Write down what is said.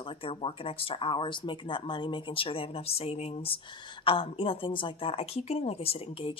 Like they're working extra hours, making that money, making sure they have enough savings, you know, things like that. I keep getting, like I said, engaged.